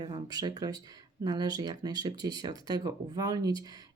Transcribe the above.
Wam przykrość. Należy jak najszybciej się od tego uwolnić.